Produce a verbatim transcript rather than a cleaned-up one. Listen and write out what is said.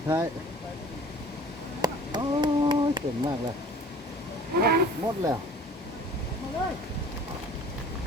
ท้าย โอ้ยเก่งมากเลย หมดแล้ว